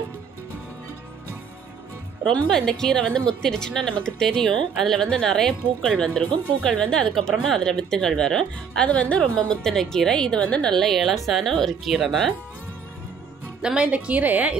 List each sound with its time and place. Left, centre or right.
2.2 s speech: centre
11.9 s speech: centre
13.6 s a woman's voice: centre